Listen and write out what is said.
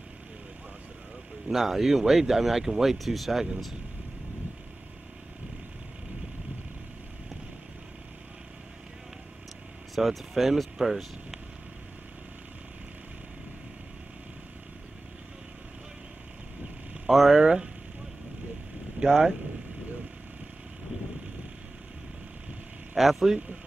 You want to toss it up? Or Nah, you can wait. I mean, I can wait 2 seconds. So it's a famous person. Our era? Yep. Guy? Yep. Athlete?